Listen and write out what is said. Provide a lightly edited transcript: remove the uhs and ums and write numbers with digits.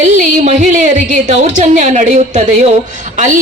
ಎಲ್ಲಿ ಮಹಿಳೆಯರಿಗೆ ದೌರ್ಜನ್ಯ ನಡೆಯುತ್ತದೆಯೋ ಅಲ್ಲಿ.